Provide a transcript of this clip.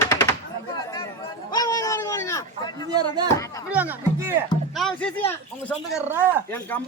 வாங்க வாங்க வாங்க வாங்க. இது யாரது? இப்படி வாங்க. விக்கி. நான் சிசியன். உங்க சொந்தக்காரரா? என்.